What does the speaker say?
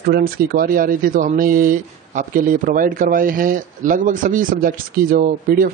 Students की क्वारी आ रही थी तो हमने ये आपके लिए प्रोवाइड करवाए हैं। लगभग सभी सब्जेक्ट्स की जो पीडीएफ।